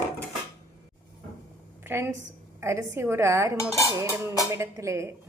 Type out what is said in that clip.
Friends, அரிசி ஒரு 6 முதல் 7 நிமிடத்தில்.